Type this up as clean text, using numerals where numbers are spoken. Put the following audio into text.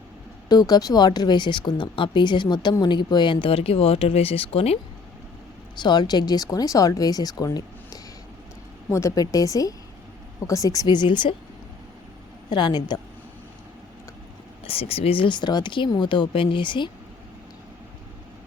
2 cups water వేసేసుకుందాం. ఆ pieces మొత్తం మునిగిపోయేంత వరకు వాటర్ వేసేసుకొని సాల్ట్ చెక్ చేసుకొని సాల్ట్ వేసేసుకోండి. మూత పెట్టేసి ఒక 6 విజిల్స్ రానిద్దాం. 6 విజిల్స్ తర్వాతకి మూత ఓపెన్ చేసి.